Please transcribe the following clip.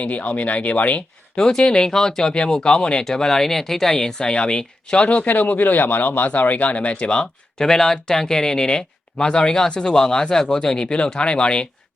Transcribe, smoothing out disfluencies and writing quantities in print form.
မ်ထိအောင်မြင်နိုင်ခဲ့ပါတယ်။ဒိုးချင်းလိန်ခေါက်ကြော်ဖြတ်မှုကောင်းမွန်တဲ့ဒဘလာတွေနဲ့ထိတ်တိုက်ရင်ဆိုင်ရပြီးရှော့ထိုးဖြတ်ထုတ်မှုပြုလုပ်ရမှာတော့မာဇာရီကနံပါတ်1ပါ။ဒဘလာတန်ခဲတဲ့အနေနဲ့မာဇာရီကစုစုပေါင်း59ကြိမ်ထိပြုလုပ်ထားနိုင်ပါတယ်။